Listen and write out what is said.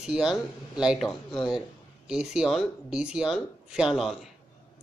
On, light on, AC on, DC on, fan on.